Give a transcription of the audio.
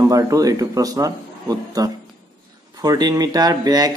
নাম্বাৰটো এইটো প্ৰশ্নৰ উত্তৰ। 14 metre back.